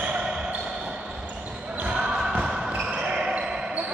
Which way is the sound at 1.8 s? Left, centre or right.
Centre.